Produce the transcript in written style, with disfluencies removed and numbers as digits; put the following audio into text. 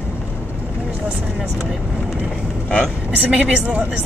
Maybe his last name is White. Huh? I said maybe his